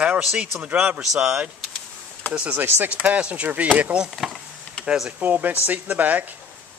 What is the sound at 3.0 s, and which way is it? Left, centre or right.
Speech, right.